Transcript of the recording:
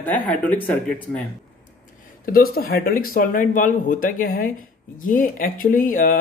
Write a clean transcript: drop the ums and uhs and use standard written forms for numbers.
है hydraulic circuits में। तो दोस्तों hydraulic solenoid valve होता क्या है, ये एक्चुअली